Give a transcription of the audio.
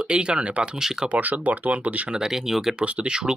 এই কারণে প্রাথমিক শিক্ষা পর্ষদ বর্তমান পজিশনে দাঁড়িয়ে নিয়োগের প্রস্তুতি শুরু।